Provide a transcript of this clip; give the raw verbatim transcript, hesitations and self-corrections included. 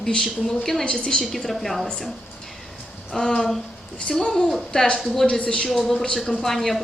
Більші помилки, найчастіше, які траплялися. Е, В цілому теж погоджується, що виборча кампанія.